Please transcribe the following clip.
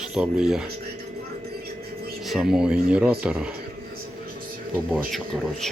Ставлю я самого генератора. Побачу, коротше.